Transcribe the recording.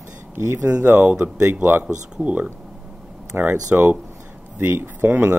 even though the big block was cooler. All right, so the formula